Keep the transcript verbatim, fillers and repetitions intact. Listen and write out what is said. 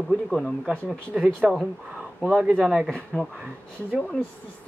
グリコの昔の木でできたおおまけじゃないけども、非常に質